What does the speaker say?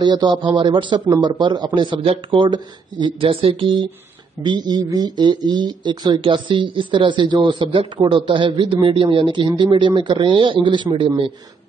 रही है तो आप हमारे व्हाट्सएप नंबर पर अपने सब्जेक्ट कोड जैसे कि BEVAE 181, इस तरह से जो सब्जेक्ट कोड होता है विद मीडियम, यानी कि हिंदी मीडियम में कर रहे हैं या इंग्लिश मीडियम में,